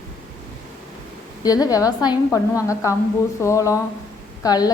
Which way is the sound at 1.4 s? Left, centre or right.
Centre.